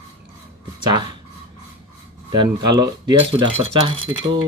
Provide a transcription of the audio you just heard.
pecah. Dan kalau dia sudah pecah itu